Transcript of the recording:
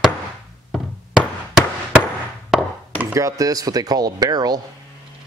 You've got this, what they call a barrel.